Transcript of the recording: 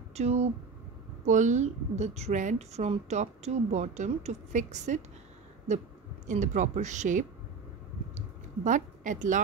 To pull the thread from top to bottom to fix it in the proper shape, but at